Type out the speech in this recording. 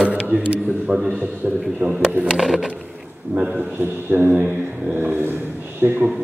924 700 metrów sześciennych ścieków.